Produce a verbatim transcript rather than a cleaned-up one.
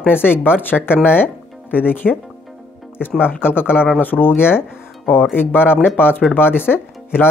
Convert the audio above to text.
आपने इसे एक बार चेक करना है। तो देखिए इसमें हल्का हल्का कलर आना शुरू हो गया है और एक बार आपने पाँच मिनट बाद इसे हिला।